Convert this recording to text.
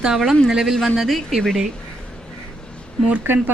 താവളം നിലവിൽ വന്നത് എവിടെ? മൂർഖൻ.